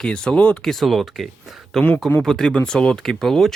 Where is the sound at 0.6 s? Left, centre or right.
Centre.